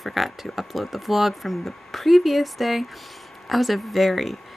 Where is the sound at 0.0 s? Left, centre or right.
Centre.